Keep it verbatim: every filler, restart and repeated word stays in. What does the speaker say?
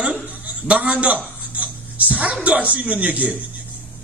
망한다. 사람도 알 수 있는 얘기예요.